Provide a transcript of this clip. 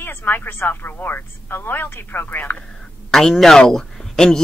Is Microsoft Rewards, a loyalty program. I know. And